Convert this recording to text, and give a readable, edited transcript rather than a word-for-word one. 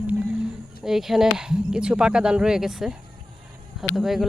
এইখানে কিছু পাকা ধান রয়ে গেছে, হয়তো এগুলো।